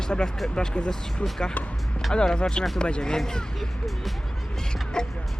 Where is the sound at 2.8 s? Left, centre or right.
Left.